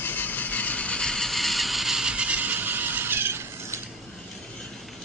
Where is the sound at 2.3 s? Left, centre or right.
Right.